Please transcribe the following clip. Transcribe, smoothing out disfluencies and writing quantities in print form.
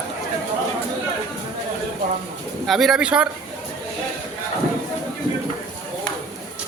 আবির, আবির সর।